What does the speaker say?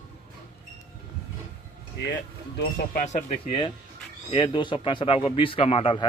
ये 265 देखिए, ये 265 आपको 20 का मॉडल है।